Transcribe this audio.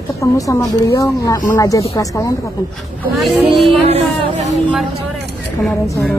Ketemu sama beliau mengajar di kelas kalian itu kapan? Kemarin sore. Kemarin sore.